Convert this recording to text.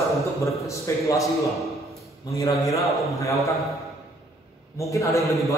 Untuk berspekulasi ulang, mengira-ngira atau menghayalkan mungkin ada yang lebih baik.